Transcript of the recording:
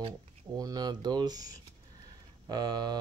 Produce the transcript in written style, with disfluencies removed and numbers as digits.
Una, dos.